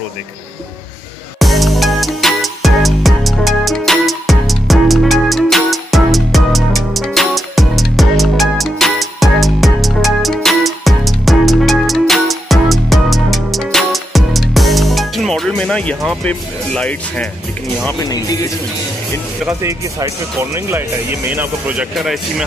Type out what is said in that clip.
वो देखें। मॉडल में ना यहाँ पे लाइट्स हैं लेकिन यहाँ पे नहीं है। इसमें इन जगह से एक ही साइड पे कॉर्नरिंग लाइट है, ये मेन आपका प्रोजेक्टर है, इसी में।